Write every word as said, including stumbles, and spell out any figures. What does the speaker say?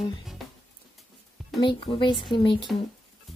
Make we're basically making.